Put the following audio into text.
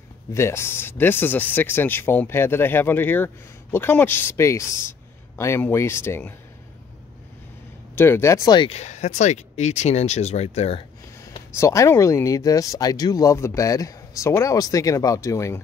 This is a 6-inch foam pad that I have under here. Look how much space I am wasting. Dude, that's like 18 inches right there. So I don't really need this. I do love the bed. So what I was thinking about doing